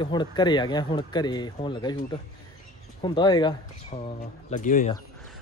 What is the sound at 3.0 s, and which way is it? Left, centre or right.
Speech, centre.